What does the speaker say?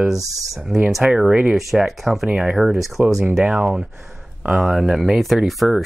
The entire RadioShack company, I heard, is closing down on May 31st.